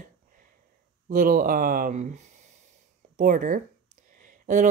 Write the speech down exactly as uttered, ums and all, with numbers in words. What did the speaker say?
Little um, border. And then